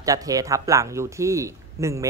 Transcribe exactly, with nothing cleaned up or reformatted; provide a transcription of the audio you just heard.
จะเททับหลังอยู่ที่หนึ่งเมตร